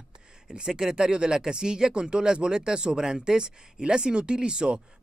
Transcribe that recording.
El secretario de la casilla contó las boletas sobrantes y las inutilizó.